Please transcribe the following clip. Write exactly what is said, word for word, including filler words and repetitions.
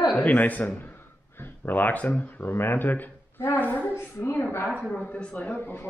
That'd be nice and relaxing, romantic. Yeah, I've never seen a bathroom with this layout before.